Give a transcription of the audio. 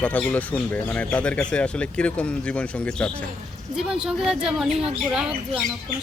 কথাগুলো শুনবে, মানে তাদের কাছে আসলে কিরকম জীবনসঙ্গী চাচ্ছেন? জীবন সঙ্গী যেমনই হোক, বুড়া হোক, জোয়ান হোক, কোনো।